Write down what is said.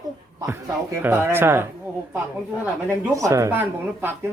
ปักเสาเข็มปักอะไร ใช่ โอ้โหปักมันเท่าไหร่มันยังยุบอ่ะ ใช่ ที่บ้านผมนะปักจน